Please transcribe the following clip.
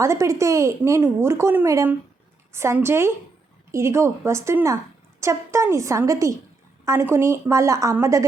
పెడితే నేను ఊరుకోను మేడం. సంజయ్, ఇదిగో వస్తున్నా, చెప్తా నీ సంగతి అనుకుని వాళ్ళ అమ్మ దగ్గర.